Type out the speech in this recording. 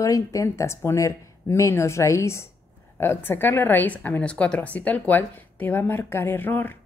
Intentas poner menos raíz, sacarle raíz a menos 4, así tal cual, te va a marcar error.